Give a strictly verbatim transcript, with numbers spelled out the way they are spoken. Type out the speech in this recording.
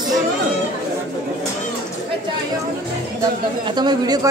आता मैं वीडियो।